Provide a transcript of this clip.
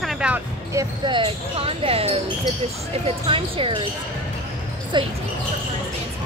About if the condos, if the timeshares, so you.